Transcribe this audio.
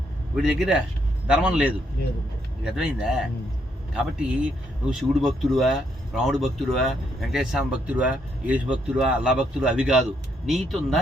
వీడి దగ్గర ధర్మం లేదు. లేదు. నీకు అర్థమైందా? కాబట్టి నువ్వు శివుడు భక్తుడువా, రాముడు భక్తుడువా, వెంకటేశ్వర స్వామి భక్తుడువా, యేసు భక్తుడువా, అల్లా భక్తుడు అవి కాదు. నీతి ఉందా?